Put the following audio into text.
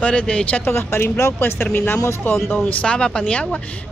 De Chato Gasparín Blog, pues terminamos con Don Saba Paniagua.